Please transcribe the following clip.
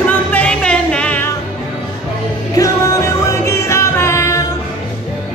Come on, baby, now. Come on and work it all out.